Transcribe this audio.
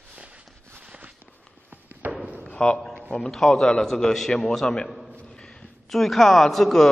好，我们套在了这个鞋模上面。注意看啊，这个。